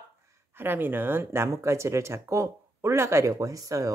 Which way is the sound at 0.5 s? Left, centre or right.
Right.